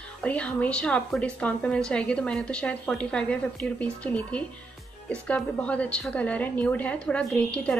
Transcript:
और ये हमेशा आपको डिस्काउंट पे मिल जाएगी। तो मैंने तो शायद 45 या 50 रुपीज़ की ली थी। इसका भी बहुत अच्छा कलर है, न्यूड है, थोड़ा ग्रे की तरह।